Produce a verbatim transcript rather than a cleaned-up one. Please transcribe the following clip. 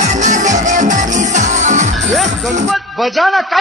ए गणपत बजाना.